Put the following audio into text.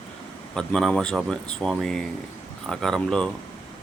పద్మనాభ స్వామి ఆకారంలో.